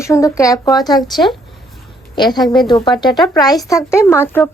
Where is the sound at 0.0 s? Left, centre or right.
Centre.